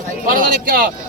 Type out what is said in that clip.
12,000 টাকা।